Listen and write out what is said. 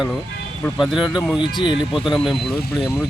ఇప్పుడు 10 రోజులు ముగించి వెళ్ళిపోతున్నాం మేము. ఇప్పుడు.